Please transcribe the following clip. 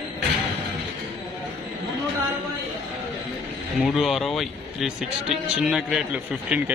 360, 360. చిన్న క్రేట్లు 15.